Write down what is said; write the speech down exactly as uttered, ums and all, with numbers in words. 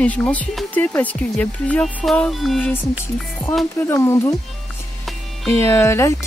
Et je m'en suis doutée parce qu'il y a plusieurs fois où j'ai senti le froid un peu dans mon dos. Et euh, là,